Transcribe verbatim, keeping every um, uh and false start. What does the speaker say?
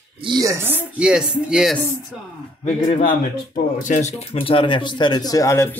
Jest, jest, jest! Wygrywamy po ciężkich męczarniach cztery trzy, ale.